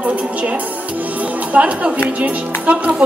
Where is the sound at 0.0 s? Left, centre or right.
Right.